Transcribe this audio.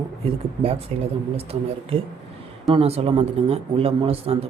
இதுக்கு பேக் சைடில் தான் மூலஸ்தானம் இருக்குது. இன்னும் நான் சொல்ல மாட்டேனுங்க, உள்ள மூலஸ்தானத்தை.